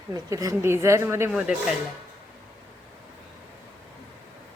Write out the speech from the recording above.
निकिता डिझाईनमध्ये मोदक काढला.